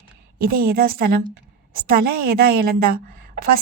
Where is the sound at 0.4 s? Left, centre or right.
Right.